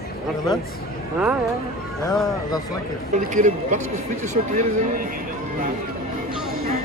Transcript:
Met? Ah, ja. Ja, dat is lekker. Een keer een bakje frietjes zo kleren zijn.